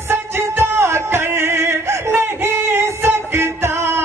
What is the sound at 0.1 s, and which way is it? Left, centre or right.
Music, right.